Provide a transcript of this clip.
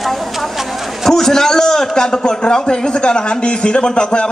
ผู้ชนะเลิศการประกวดร้องเพลงเทศกาลอาหารดีศรีตำบลปากแคว